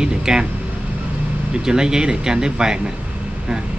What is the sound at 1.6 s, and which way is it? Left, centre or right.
Speech, centre.